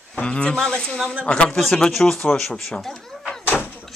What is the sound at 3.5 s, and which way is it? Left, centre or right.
Door, left.